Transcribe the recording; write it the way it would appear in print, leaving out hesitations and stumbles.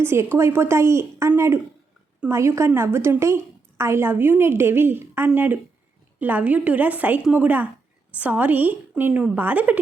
ఎక్కువైపోతాయి అన్నాడు. మయూక నవ్వుతుంటే I love you నే డెవిల్ అన్నాడు. లవ్ you టురా psych మొగుడా, సారీ నిన్ను బాధ పెట్టి.